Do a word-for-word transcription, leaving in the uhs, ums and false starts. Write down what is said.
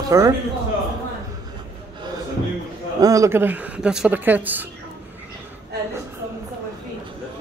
Sir? Oh, look at that. That's for the cats.